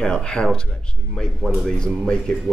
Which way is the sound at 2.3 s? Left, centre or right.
Centre.